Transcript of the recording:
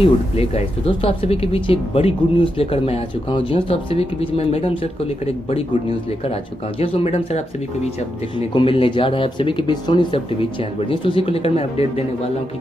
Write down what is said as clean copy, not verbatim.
Play guys. तो दोस्तों आप सभी के बीच एक बड़ी गुड न्यूज़ लेकर मैं आ चुका हूं। जी तो आप सभी के बीच मैं मैडम सर को लेकर एक बड़ी गुड न्यूज़ लेकर आ चुका हूं। जी तो मैडम सर आप सभी के बीच अब देखने को मिलने जा रहा है आप सभी के बीच सोनी सब टीवी चैनल पर। जी तो उसी को लेकर मैं अपडेट देने वाला हूं कि।